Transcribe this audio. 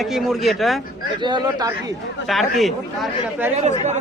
কি মুরগি এটা? এটা হলো turkey. Turkey. Turkey না, প্যারিস।